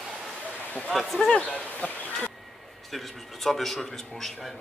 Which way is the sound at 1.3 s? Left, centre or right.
Left.